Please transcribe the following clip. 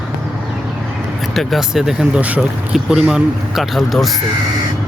একটা গাছে দেখেন দর্শক কি পরিমাণ কাঁঠাল ধরছে।